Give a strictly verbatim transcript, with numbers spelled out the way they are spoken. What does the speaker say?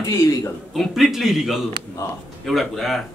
Illegal. Completely illegal एउटा कुरा।